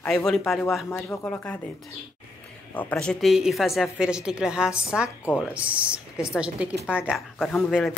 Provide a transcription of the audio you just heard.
Aí eu vou limpar ali o armário e vou colocar dentro. Ó, pra gente ir fazer a feira, a gente tem que levar sacolas, porque senão a gente tem que pagar. Agora vamos ver.